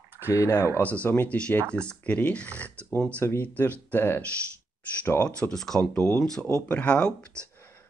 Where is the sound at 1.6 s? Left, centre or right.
Right.